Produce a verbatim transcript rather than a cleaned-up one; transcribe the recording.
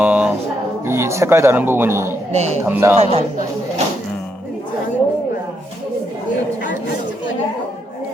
어, 이 색깔 다른 부분이 네. 담낭. 색깔 다른. 음.